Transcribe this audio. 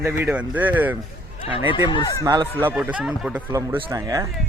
இந்த வீடு வந்து நேற்றே முடிச்சு மேலே ஃபுல்லாக போட்டு சிமெண்ட் போட்டு ஃபுல்லாக முடிச்சிட்டாங்க.